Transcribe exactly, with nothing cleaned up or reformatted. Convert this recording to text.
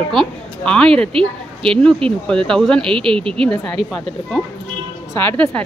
இருக்கும். ஆயிரத்தி எண்ணூற்றி முப்பது, தௌசண்ட் எயிட் எயிட்டிக்கு இந்த சாரீ பார்த்துட்ருக்கோம். ஸோ அடுத்த சாரீ.